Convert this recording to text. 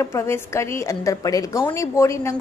પ્રવેશ કરી અંદર પડેલ ઘઉંની બોરી નંગ.